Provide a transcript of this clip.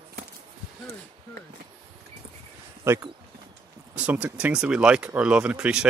Like something, things that we like or love and appreciate.